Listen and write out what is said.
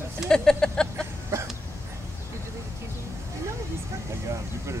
Did you leave the keys in? No, he's got I got him. You better.